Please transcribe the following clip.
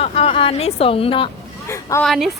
เอาอานิสงส์เนาะ เอาอานิส